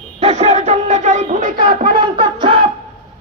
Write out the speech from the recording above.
দেশের জন্য যেই ভূমিকা পালন করছে।